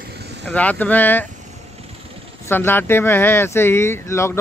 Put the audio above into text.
रात में सन्नाटे में है, ऐसे ही लॉकडाउन।